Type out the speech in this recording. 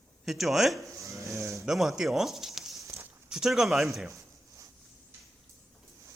됐죠? 예, 넘어갈게요. 주철관만 알면 돼요.